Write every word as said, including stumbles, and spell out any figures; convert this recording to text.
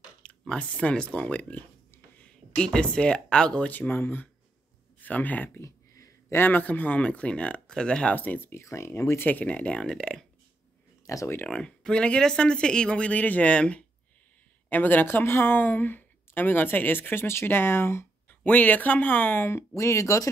My son is going with me. Ethan said, I'll go with you, Mama. So I'm happy. Then I'm gonna come home and clean up 'cause the house needs to be clean. And we're taking that down today. That's what we're doing. We're gonna get us something to eat when we leave the gym. And we're gonna come home and we're gonna take this Christmas tree down. We need to come home. We need to go to